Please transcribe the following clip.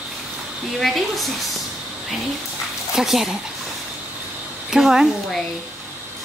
Are you ready? What's this? Ready? Go get it. Go on. Boy.